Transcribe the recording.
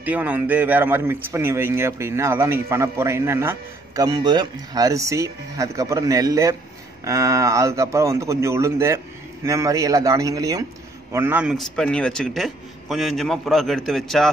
தீவனம் வந்து வேறு மாதிரி மிக்ஸ் பண்ணி வைங்க அப்படின்னு. அதான் நீங்கள் பண்ண போகிறேன். என்னென்னா கம்பு, அரிசி, அதுக்கப்புறம் நெல், அதுக்கப்புறம் வந்து கொஞ்சம் உளுந்து, இந்த மாதிரி எல்லா தானியங்களையும் ஒன்றா மிக்ஸ் பண்ணி வச்சுக்கிட்டு கொஞ்சம் கொஞ்சமாக புறாவுக்கு எடுத்து வச்சா.